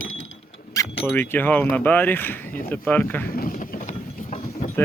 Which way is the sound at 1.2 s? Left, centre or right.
Left.